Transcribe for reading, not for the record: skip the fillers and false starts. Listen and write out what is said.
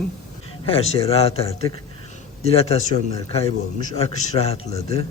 Her şey rahat artık. Dilatasyonlar kaybolmuş. Akış rahatladı.